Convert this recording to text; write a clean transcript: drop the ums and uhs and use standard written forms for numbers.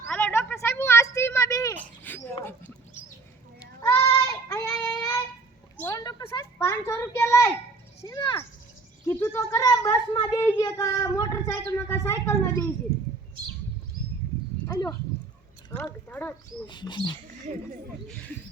હાલો doctor સાહેબ, હું આજથી માં બેહીશ. ઓય, આય આય આય આય. બોલો ડોક્ટર સાહેબ. 500 રૂપિયા લઈ. શેના? કીધું તો ખરા, બસમાં બેસજે કા મોટરસાયકલમાં કા સાયકલમાં બેસજે. હાલો. હા, ધડક છે.